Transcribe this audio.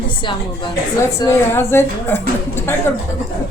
શ્યામુબાન લક્ષ્મી હાજર. ઠાકર.